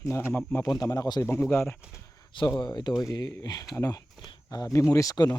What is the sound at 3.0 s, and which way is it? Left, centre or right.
Speech, left.